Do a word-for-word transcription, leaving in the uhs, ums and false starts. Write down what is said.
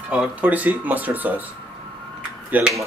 और थोड़ी सी mustard sauce, yellow mustard.